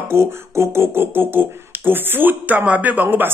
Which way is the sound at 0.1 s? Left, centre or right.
Right.